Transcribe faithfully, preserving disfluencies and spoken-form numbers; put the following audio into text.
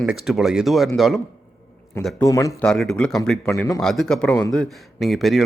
Next போகலாம். எதுவாக இருந்தாலும் இந்த டூ மந்த்ஸ் டார்கெட்டுக்குள்ளே கம்ப்ளீட் பண்ணிடணும். அதுக்கப்புறம் வந்து நீங்கள் பெரிய.